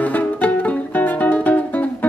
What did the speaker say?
(no speech)